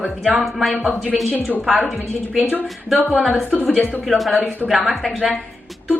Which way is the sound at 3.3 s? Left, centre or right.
Right.